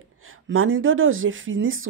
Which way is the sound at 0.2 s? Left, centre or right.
Right.